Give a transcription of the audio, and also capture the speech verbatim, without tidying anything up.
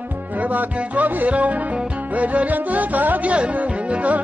እባክህ ጆቢራው በደሌን ጥፋቴን ንገር።